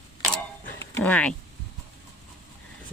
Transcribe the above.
ไม่